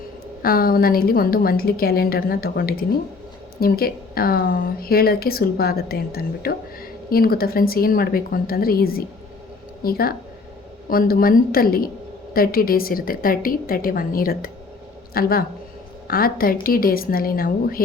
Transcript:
ನಾನಿಲ್ಲಿ ಒಂದು ಮಂತ್ಲಿ ಕ್ಯಾಲೆಂಡರ್ನ ತೊಗೊಂಡಿದ್ದೀನಿ, ನಿಮಗೆ ಹೇಳೋಕ್ಕೆ ಸುಲಭ ಆಗುತ್ತೆ ಅಂತ ಅಂದ್ಬಿಟ್ಟು. ಏನು ಗೊತ್ತಾ ಫ್ರೆಂಡ್ಸ್, ಏನು ಮಾಡಬೇಕು ಅಂತಂದರೆ ಈಸಿ. ಈಗ ಒಂದು ಮಂತಲ್ಲಿ 30 ಡೇಸ್ ಇರುತ್ತೆ, 30, 31 ಇರುತ್ತೆ ಅಲ್ವಾ? ಆ 30 ಡೇಸ್ನಲ್ಲಿ ನಾವು.